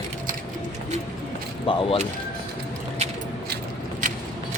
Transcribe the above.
Bawal.